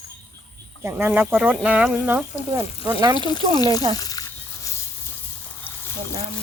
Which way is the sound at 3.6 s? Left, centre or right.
Centre.